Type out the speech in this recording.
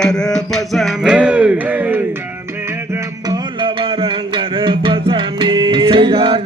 கருப்பசாமி மேகம் போல வரங்கருப்பசாமி. செய்தார்.